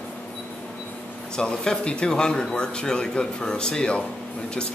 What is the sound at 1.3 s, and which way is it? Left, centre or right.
Speech, centre.